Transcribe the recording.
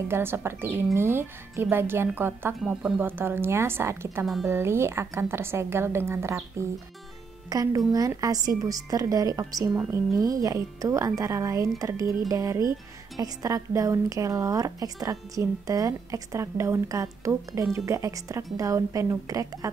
Segel seperti ini di bagian kotak maupun botolnya saat kita membeli akan tersegel dengan rapi. Kandungan ASI booster dari Opsimum ini yaitu antara lain terdiri dari ekstrak daun kelor, ekstrak jinten, ekstrak daun katuk, dan juga ekstrak daun fenugreek.